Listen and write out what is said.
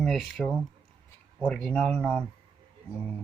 Miejscu oryginalna.